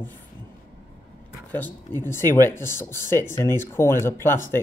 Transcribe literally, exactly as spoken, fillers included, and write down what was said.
Just you can see where it just sort of sits in these corners of plastic.